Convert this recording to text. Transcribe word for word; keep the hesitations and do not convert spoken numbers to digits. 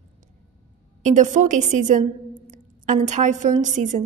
In the foggy season and typhoon season.